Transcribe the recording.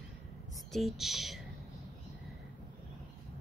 Stitch.